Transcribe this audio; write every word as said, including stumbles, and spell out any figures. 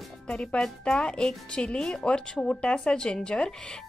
करी पत्ता, एक चिली और छोटा सा जिंजर।